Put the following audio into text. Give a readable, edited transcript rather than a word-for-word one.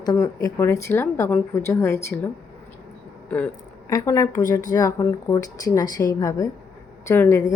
করেছিলাম, তখন পুজো হয়েছিল। এখন আর পুজো টুজো এখন করছি না সেইভাবে। চলুন এদিকে।